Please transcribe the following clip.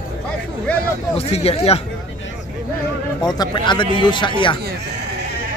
Vai chover e eu tô. Mostia ya. Pauta ada di Yusa ya.